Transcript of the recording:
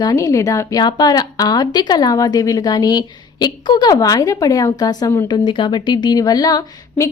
కానీ లేదా వ్యాపార ఆర్థిక లావాదేవీలు కానీ ఎక్కువగా వాయిదా పడే అవకాశం ఉంటుంది. కాబట్టి దీనివల్ల మీ